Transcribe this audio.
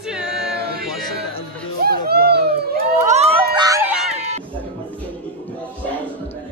Watch like a little bit of love. Oh, Ryan!